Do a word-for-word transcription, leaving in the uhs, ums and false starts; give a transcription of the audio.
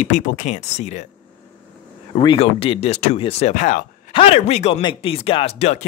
People can't see that. Rigo did this to himself. How? How did Rigo make these guys duck him?